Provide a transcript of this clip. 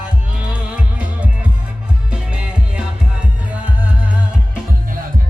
แม่อย่าพลาด กันแล้วกัน